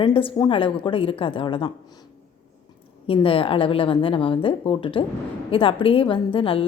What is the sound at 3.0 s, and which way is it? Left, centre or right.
A woman's voice, left.